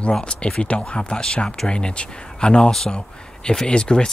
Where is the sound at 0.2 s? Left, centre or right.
Left.